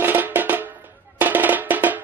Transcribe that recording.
(no speech)